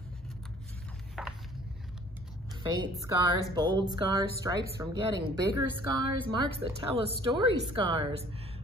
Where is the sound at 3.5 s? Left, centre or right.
Centre.